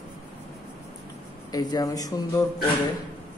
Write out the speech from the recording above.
এই যে আমি সুন্দর করে।